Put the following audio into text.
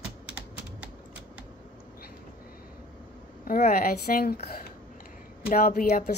Alright, I think that'll be episode.